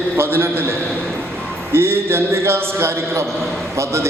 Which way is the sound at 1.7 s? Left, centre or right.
Right.